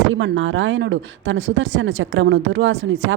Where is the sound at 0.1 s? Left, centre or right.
Right.